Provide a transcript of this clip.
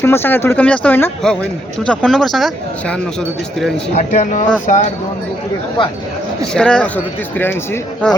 किंमत सांगा, थोडी कमी जास्त होईल ना? हो, होईल ना. तुमचा फोन नंबर सांगा. 963783 9860 2 5 963783.